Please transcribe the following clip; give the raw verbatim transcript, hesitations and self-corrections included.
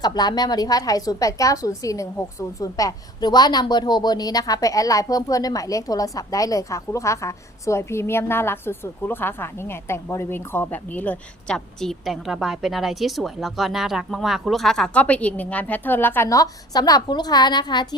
กับร้านแม่มารีผ้าไทย ศูนย์ แปด เก้า ศูนย์ สี่ หนึ่ง หก ศูนย์ ศูนย์ แปด หรือว่านำเบอร์โทรเบอร์นี้นะคะ ไป add ไลน์เพิ่มเพื่อนด้วยหมายเลขโทรศัพท์ได้เลยค่ะ คุณลูกค้าค่ะ สวยพรีเมียมน่ารักสุดๆ คุณลูกค้าค่ะนี่ไงแต่งบริเวณคอแบบนี้เลย จับจีบแต่งระบายเป็นอะไรที่สวยแล้วก็น่ารักมากๆ คุณลูกค้าค่ะ ก็เป็นอีกหนึ่งงาน pattern แล้วกันเนาะสำหรับคุณลูกค้านะคะที่